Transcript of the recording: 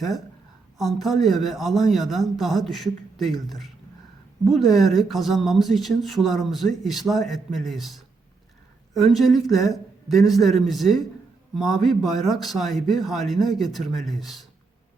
Antalya ve Alanya'dan daha düşük değildir. Bu değeri kazanmamız için sularımızı ıslah etmeliyiz. Öncelikle denizlerimizi mavi bayrak sahibi haline getirmeliyiz.